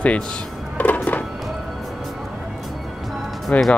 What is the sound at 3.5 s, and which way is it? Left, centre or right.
Speech, left.